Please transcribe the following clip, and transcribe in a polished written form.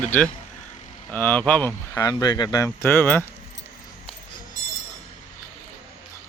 வந்துட்டு பார்ப்போம். Hand brake கட்டாயம் தேவை.